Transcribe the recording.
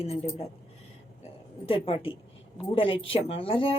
ഇവിടെ third party ഗൂഢലക്ഷ്യം, വളരെ.